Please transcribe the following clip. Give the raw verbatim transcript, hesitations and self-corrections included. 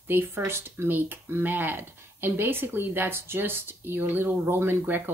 they first make mad. And basically that's just your little Roman Greco.